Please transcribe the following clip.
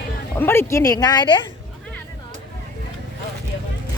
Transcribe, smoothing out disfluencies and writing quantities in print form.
มันไม่ได้กินอีกง่ายเด้